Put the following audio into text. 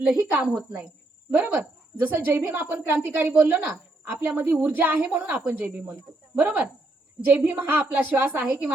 कुठलंही काम होत नाही, बरोबर? जसं जय भीम आपण क्रांतिकारी बोललो ना, आपल्यामध्ये ऊर्जा आहे म्हणून आपण जय भीम म्हणतो, बरोबर? जय भीम हा आपला श्वास आहे किंवा.